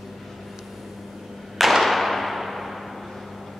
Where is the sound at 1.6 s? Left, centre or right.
Centre.